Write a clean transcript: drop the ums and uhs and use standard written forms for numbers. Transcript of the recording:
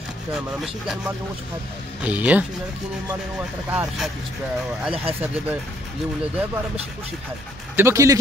كامل ماشي كاع المالينوات بحال بحال. اييه. راه كاينين المالينوات راك عارف شحال كيتباعوا على حسب دابا اللي ولا دابا راه ماشي كلشي بحال. دابا كاين اللي.